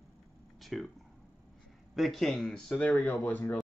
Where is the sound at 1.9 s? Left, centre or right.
Centre; by 3.6 s left.